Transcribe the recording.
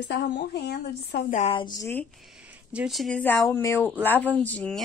Eu estava morrendo de saudade de utilizar o meu lavandinha.